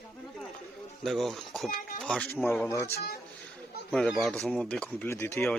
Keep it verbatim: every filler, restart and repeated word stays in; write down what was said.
দেখো, খুব ফাস্ট মাল বাঁধা হচ্ছে, মানে বারোটার মধ্যে কমপ্লিট দিতেই হবে।